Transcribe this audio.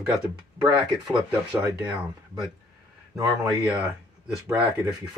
I've got the bracket flipped upside down, but normally this bracket, if you